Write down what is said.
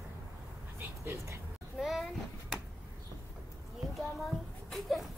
Man, you got money?